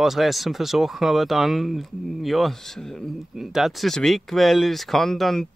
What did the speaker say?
Ausreißen für Sachen, aber dann, ja, das ist weg, weil es kann dann